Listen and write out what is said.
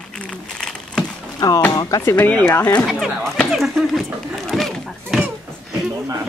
อ๋อ ก็สิบเรื่องนี้อีกแล้วฮะ โน้นมา